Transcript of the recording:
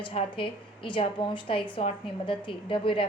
હાથે ઈજા પહોંચતા 108ની મદદથી ડભોઈ.